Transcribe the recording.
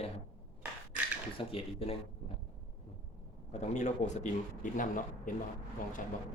นะครับ จุดสังเกตอีกตัวหนึงนะครับ ก็ต้องมีโลโก้สตรีมติดนำเนาะเห็นบ่มองชัดบ่?